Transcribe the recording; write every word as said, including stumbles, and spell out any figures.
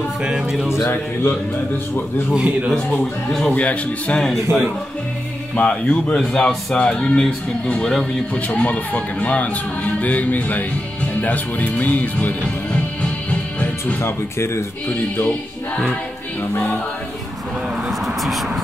Fam, you know what I'm Exactly. Look, man, this is what this is what we, You know. this is what we this is what we actually saying. It's like my Uber is outside. You niggas can do whatever you put your motherfucking mind to. You dig me? Like, and that's what he means with it, man. It ain't too complicated. It's pretty dope. Mm. You know what I mean? So let's do t-shirts.